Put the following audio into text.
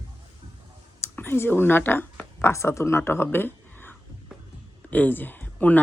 এই যে উন্নাটা, 5 হাত উন্নাটা হবে। এই যে।